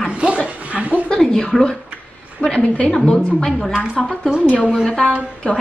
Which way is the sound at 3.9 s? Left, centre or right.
Centre.